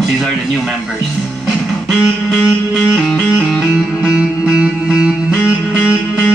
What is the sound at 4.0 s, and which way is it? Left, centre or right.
Music, centre.